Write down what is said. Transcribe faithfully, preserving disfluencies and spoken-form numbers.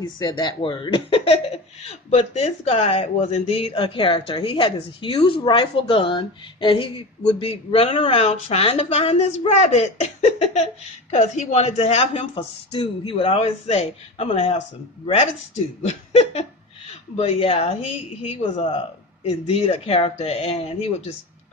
He said that word. But this guy was indeed a character. He had this huge rifle gun, and he would be running around trying to find this rabbit because he wanted to have him for stew. He would always say, I'm gonna have some rabbit stew. But yeah, he, he was a indeed a character, and he would just